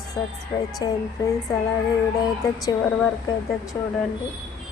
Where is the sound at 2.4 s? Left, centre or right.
Centre.